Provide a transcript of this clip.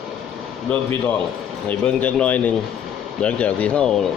เบิ่งพี่น้อง ให้เบิ่งจักหน่อยหนึ่ง หลังจากที่เฮา